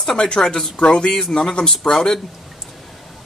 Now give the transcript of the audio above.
Time I tried to grow these, none of them sprouted.